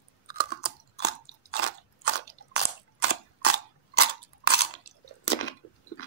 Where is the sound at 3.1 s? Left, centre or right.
Left.